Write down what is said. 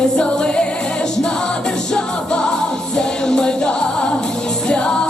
Незалежна держава, це мета.